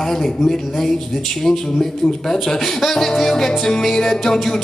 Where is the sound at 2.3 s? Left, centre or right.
Centre.